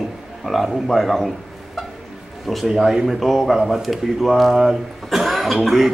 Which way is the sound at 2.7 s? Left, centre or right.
Centre.